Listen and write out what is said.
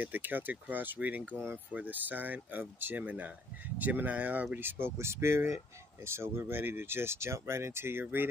Get the Celtic Cross reading going for the sign of Gemini. Gemini, I already spoke with Spirit, and so we're ready to just jump right into your reading.